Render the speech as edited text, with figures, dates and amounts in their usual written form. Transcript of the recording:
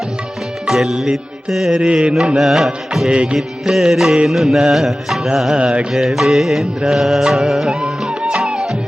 ಎಲ್ಲಿದ್ದರೇನು ನಾ, ಹೇಗಿದ್ದರೇನು ನಾ ರಾಘವೇಂದ್ರ.